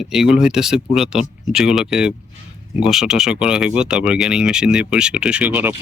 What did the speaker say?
এগুলো হইতেছে পুরাতন, যেগুলোকে ঘষা টসা করা হইব, তারপরে গ্যানিং মেশিন দিয়ে পরিষ্কার টরিষ্কার করার।